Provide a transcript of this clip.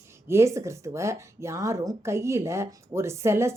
இயேசு கிறிஸ்துவை யாரும் கையில் ஒரு சிலை.